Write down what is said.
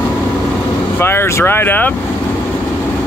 Fires right up.